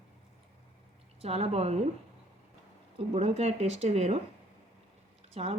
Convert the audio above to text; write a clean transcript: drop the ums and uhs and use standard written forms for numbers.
చాలా బాగుంది. బుడంకాయ టేస్టే వేరు, చాలా.